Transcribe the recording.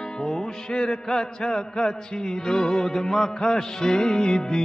পৌষের কাছাকাছি রোদ মাখা সেই দিন।